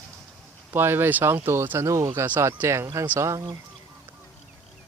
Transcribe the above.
ปล่อยไว้สองตัว ธนูก็สอดแจ้งทั้งสอง